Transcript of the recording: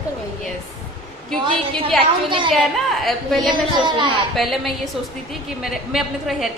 Yes, क्योंकि actually क्या है ना, पहले मैं ये सोचती थी कि मैं अपने थोड़ा हेयर।